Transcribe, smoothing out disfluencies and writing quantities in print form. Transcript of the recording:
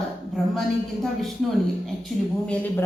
ಬ್ರಹ್ಮನಿಗಿಂತ ವಿಷ್ಣುವಿನಿಗೆ actually ಭೂಮಿಯಲ್ಲಿ.